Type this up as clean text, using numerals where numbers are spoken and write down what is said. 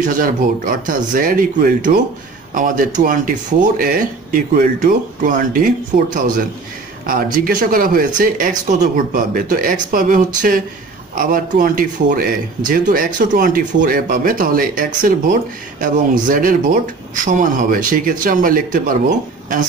হাজার ভোট, অর্থাৎ Z equal to আমাদের 24A equal to 24,000। আর জিজ্ঞাসা করা হয়েছে এক্স কত ভোট পাবে, তো এক্স পাবে হচ্ছে আবার 24A। যেহেতু এক্সও 24A পাবে, তাহলে এক্সের ভোট এবং জেড এর ভোট সমান হবে। সেই ক্ষেত্রে আমরা লিখতে পারবো।